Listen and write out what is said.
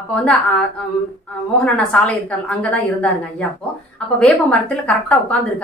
அப்போ வந்து மோகன் அண்ணா சாலை இருக்கார், அங்கே தான் இருந்தாருங்க ஐயா. அப்போ வேப்ப மரத்தில் கரெக்டாக உட்காந்துருக்காரு.